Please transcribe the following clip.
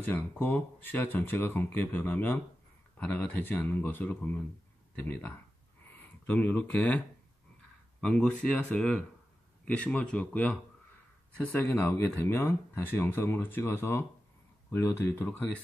않고 씨앗 전체가 검게 변하면 발아가 되지 않는 것으로 보면 됩니다. 그럼 이렇게 망고 씨앗을 이렇게 심어 주었고요. 새싹이 나오게 되면 다시 영상으로 찍어서 올려드리도록 하겠습니다.